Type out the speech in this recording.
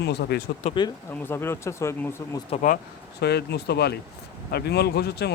মুসাফির, সত্যপীর আর মুসাফির হচ্ছে সৈয়দ মুস্তফা আলী। আর বিমল ঘোষ হচ্ছে।